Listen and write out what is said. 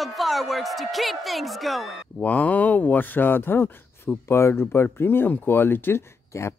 Fireworks to keep things going. Wow, অসাধারণ super duper premium কোয়ালিটির।